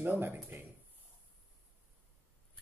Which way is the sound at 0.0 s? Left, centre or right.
Right.